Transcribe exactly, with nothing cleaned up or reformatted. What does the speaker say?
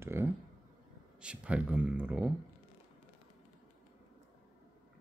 십팔 금으로.